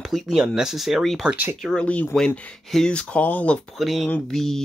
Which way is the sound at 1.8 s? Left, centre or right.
Left.